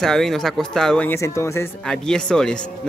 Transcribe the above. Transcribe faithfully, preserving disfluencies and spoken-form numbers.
Saben, nos ha costado en ese entonces a diez soles.